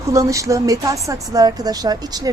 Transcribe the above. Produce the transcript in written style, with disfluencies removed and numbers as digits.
Kullanışlı metal saksılar arkadaşlar. İçleri